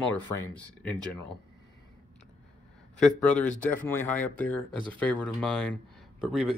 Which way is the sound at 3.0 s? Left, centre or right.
Centre.